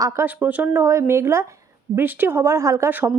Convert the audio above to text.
আকাশ প্রচণ্ডভাবে মেঘলা, বৃষ্টি হবার হালকা সম্ভাবনা।